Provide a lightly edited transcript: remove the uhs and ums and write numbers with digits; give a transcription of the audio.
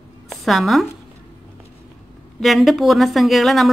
സമം രണ്ട് പൂർണ്ണസംഖ്യകളെ നമ്മൾ